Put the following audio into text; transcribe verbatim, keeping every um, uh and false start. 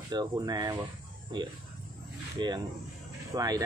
ទៅហ៊ូណាបងនេះវាថ្លៃ។